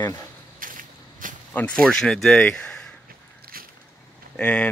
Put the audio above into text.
Unfortunate day. And